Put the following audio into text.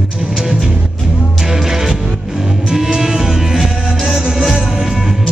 You can never let 'em.